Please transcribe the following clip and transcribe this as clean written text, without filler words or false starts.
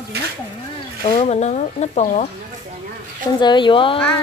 Ừ mà nó bỏng nó. Bây giờ vô.